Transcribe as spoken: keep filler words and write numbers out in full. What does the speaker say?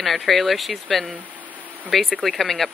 In our trailer, she's been basically coming up.